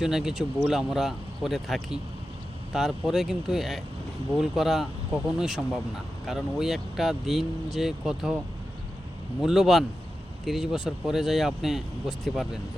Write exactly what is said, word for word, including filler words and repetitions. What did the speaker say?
না কিছু ভুল আমরা করে থাকি। তারপরে কিন্তু ভুল করা কখনোই সম্ভব না, কারণ ওই একটা দিন যে কত মূল্যবান তিরিশ বছর পরে যাই আপনি বুঝতে পারবেন।